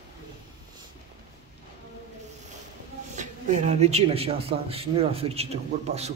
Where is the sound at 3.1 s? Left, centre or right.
Right.